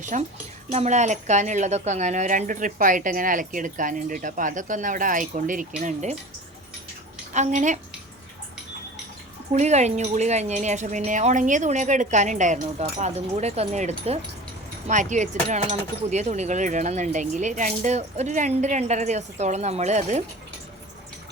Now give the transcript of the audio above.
ശേഷം നമ്മൾ അലക്കാനുള്ളതൊക്കെ അങ്ങനെ രണ്ട് ട്രിപ്പായിട്ട് ഇങ്ങനെ അലക്കിയെടുക്കാനുണ്ട് കേട്ടോ. അപ്പോൾ അതൊക്കെ ഒന്ന് അവിടെ ആയിക്കൊണ്ടിരിക്കുന്നുണ്ട്. അങ്ങനെ കുളി കഴിഞ്ഞതിന് ശേഷം പിന്നെ ഉണങ്ങിയ തുണിയൊക്കെ എടുക്കാനുണ്ടായിരുന്നു കേട്ടോ. അപ്പോൾ അതും കൂടെയൊക്കെ ഒന്ന് എടുത്ത് മാറ്റി വെച്ചിട്ട് വേണം നമുക്ക് പുതിയ തുണികൾ ഇടണമെന്നുണ്ടെങ്കിൽ. ഒരു 2-2.5 ദിവസത്തോളം നമ്മൾ അത്.